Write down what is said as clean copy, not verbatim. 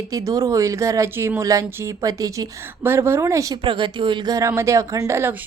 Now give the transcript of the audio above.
ती दूर होईल. घराची, मुलांची, पतीची भरभरून अशी प्रगती होईल. घरामध्ये अखंड लक्ष्मी.